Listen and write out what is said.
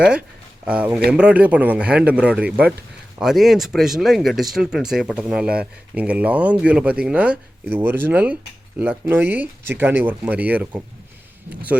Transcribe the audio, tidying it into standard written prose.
அவங்க எம்ப்ராய்டரியே பண்ணுவாங்க, hand embroidery. But அதே இன்ஸ்பிரேஷனில் இங்கே டிஜிட்டல் பிரிண்ட் செய்யப்பட்டதுனால நீங்கள் லாங் வியூவில் பார்த்தீங்கன்னா இது ஒரிஜினல் லக்னோயி சிக்கானி ஒர்க் மாதிரியே இருக்கும். ஸோ.